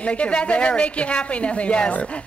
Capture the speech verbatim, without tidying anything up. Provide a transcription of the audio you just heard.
If that doesn't make you happy, nothing Yes. will.